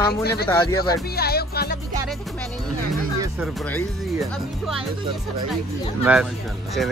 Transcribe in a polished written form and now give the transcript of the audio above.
मामू ने बता दिया। अभी आए हो, कल अभी कह रहे थे कि मैंने नहीं आना। ये सरप्राइज ही है। अभी जो आए तो ये सरप्राइज ही है। बस।